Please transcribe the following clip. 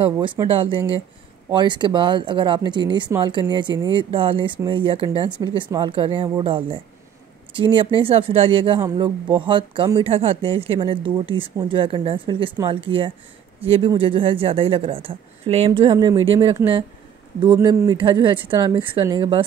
वो इसमें डाल देंगे। और इसके बाद अगर आपने चीनी इस्तेमाल करनी है चीनी डाल लें इसमें, या कंडेंस मिल्क इस्तेमाल कर रहे हैं वो डाल दें। चीनी अपने हिसाब से डालिएगा, हम लोग बहुत कम मीठा खाते हैं इसलिए मैंने 2 टीस्पून जो है कंडेंस मिल्क इस्तेमाल किया है। ये भी मुझे जो है ज़्यादा ही लग रहा था। फ्लेम जो है हमने मीडियम में रखना है। दूध में मीठा जो है अच्छी तरह मिक्स करने के बाद।